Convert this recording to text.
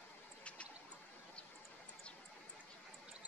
(no speech)